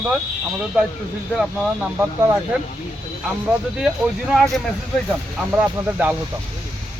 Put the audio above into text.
আমাদের দায়িত্বশীলদের আপনারা নাম্বারটা রাখেন। আমরা যদি ওই দিনও আগে মেসেজ পাইতাম, আমরা আপনাদের ডাল হতাম।